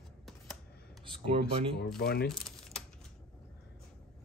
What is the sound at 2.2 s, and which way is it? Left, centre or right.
Typing, centre.